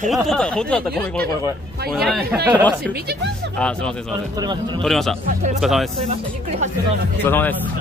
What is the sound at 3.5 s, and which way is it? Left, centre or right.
Speech, centre.